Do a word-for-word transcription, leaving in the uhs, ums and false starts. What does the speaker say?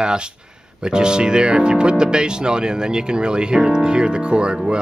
But you see there, if you put the bass note in, then you can really hear, hear the chord well.